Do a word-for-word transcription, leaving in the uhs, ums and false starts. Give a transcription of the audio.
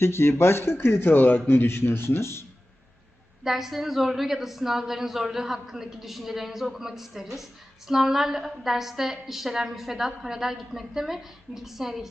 Peki başka kriter olarak ne düşünürsünüz? Derslerin zorluğu ya da sınavların zorluğu hakkındaki düşüncelerinizi okumak isteriz. Sınavlarla derste işlenen müfredat paralel gitmekte mi? Bir iki senede.